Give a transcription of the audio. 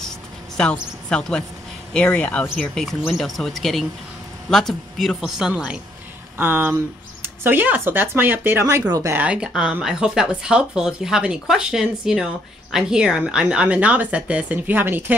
Southwest area out here facing window, so it's getting lots of beautiful sunlight. So yeah, so that's my update on my Grobag. I hope that was helpful. If you have any questions, you know, I'm here. I'm a novice at this, and if you have any tips,